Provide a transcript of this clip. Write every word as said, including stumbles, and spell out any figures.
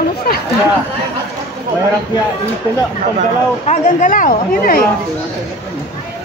Mahirap ya ito na, ang paggalaw. Ah, ganggalaw. Akin na eh.